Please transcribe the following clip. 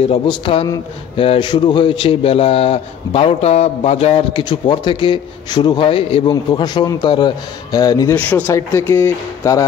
অবস্থান শুরু হয়েছে বেলা 12টা বাজার কিছু পর থেকে শুরু হয় এবং প্রশাসন তার নিজস্ব সাইট থেকে তারা।